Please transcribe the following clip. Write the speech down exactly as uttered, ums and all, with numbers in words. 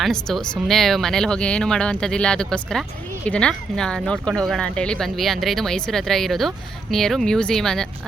ಕಾಣಿಸ್ತು. ಸುಮ್ಮನೆ ಮನೇಲಿ ಹೋಗಿ ಏನು ಮಾಡುವಂಥದ್ದಿಲ್ಲ, ಅದಕ್ಕೋಸ್ಕರ ಇದನ್ನು ನೋಡ್ಕೊಂಡು ಹೋಗೋಣ ಅಂತ ಹೇಳಿ ಬಂದ್ವಿ. ಅಂದರೆ ಇದು ಮೈಸೂರು ಹತ್ರ ಇರೋದು, ನಿಯರು ಮ್ಯೂಸಿಯಂ.